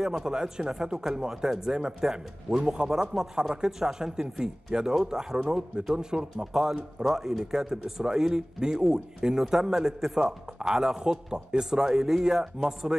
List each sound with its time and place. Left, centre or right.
0.0 s a man's voice: centre
1.6 s a man's voice: centre